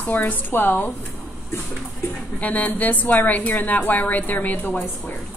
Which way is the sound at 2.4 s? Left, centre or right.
Left.